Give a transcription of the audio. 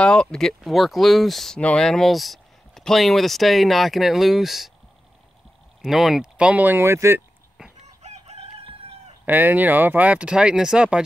Out to get work loose, no animals playing with a stay, knocking it loose, no one fumbling with it. And you know, if I have to tighten this up, I